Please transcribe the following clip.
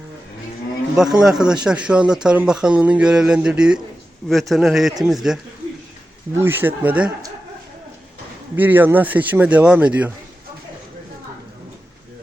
Bakın arkadaşlar, şu anda Tarım Bakanlığı'nın görevlendirdiği veteriner heyetimiz de bu işletmede bir yandan seçime devam ediyor.